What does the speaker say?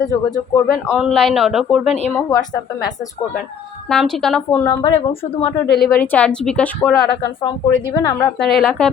যোগাযোগ করবেন, online order করবেন, ইমো হোয়াটসঅ্যাপে মেসেজ করবেন, নাম, ঠিকানা, ফোন নাম্বার এবং শুধুমাত্র ডেলিভারি চার্জ বিকাশ করে অর্ডার কনফার্ম করে দিবেন। আমরা আপনার এলাকায়।